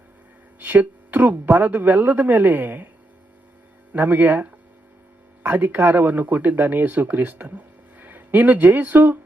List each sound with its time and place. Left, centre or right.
0.6 s speech: right
3.9 s speech: right